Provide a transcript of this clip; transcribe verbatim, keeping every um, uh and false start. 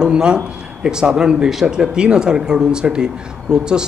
खेळाडूंना एक साधारण देशातल्या तीन हजार खेळाडूंसाठी रोजचं.